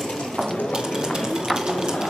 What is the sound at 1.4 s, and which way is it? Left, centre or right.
Bird, centre.